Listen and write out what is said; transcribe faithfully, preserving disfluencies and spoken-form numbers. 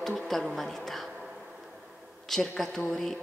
Tutta l'umanità, cercatori.